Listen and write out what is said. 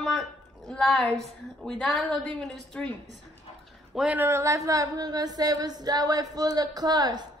My lives, we down so deep in the streets. We ain't on a lifeline, we're gonna save us driveway full of cars.